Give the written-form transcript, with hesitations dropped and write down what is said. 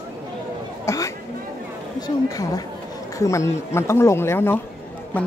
เอ้ย ผู้ชมค่ะคือมันต้องลงแล้วเนาะ มัน